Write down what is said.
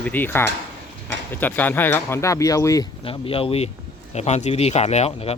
CVT ขาด อ่ะจะจัดการให้ครับ Honda BRV นะครับ BRV สายพาน CVT ขาดแล้วนะครับ